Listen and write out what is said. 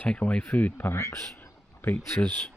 Takeaway food parks, pizzas.